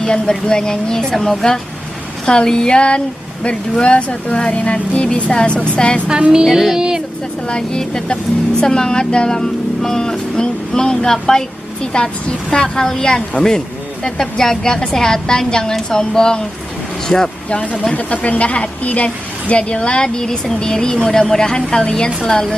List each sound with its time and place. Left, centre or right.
0.0 s a woman's voice: centre
1.1 s speech: centre
2.2 s speech: centre
6.0 s music: right
6.4 s music: centre
7.4 s a woman's voice: centre
11.9 s a woman's voice: left
17.9 s a woman's voice: left; by 22.6 s centre